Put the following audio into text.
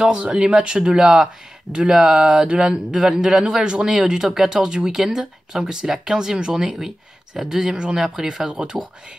Les matchs de la nouvelle journée du top 14 du week-end. Il me semble que c'est la 15e journée, oui. C'est la deuxième journée après les phases retour.